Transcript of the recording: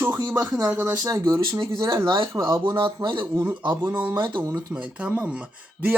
Çok iyi bakın arkadaşlar. Görüşmek üzere. Like ve abone olmayı da unutmayın. Tamam mı? Diğer